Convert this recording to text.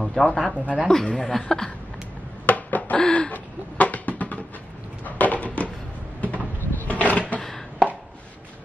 Chó táp cũng phải đáng chịu nha con.